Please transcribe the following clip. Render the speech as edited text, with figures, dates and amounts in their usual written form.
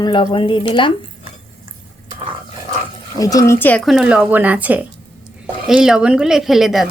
লবণ দিয়ে দিলাম। এই যে নিচে এখনো লবণ আছে, এই লবণগুলো ফেলে দেওয়ার।